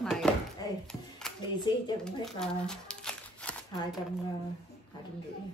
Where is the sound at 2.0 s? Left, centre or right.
Centre.